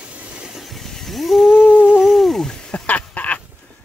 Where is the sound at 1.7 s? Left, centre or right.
Centre.